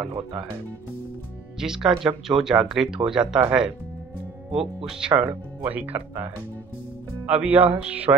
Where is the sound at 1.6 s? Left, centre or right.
Centre.